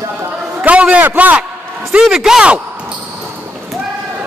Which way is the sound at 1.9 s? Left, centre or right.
Centre.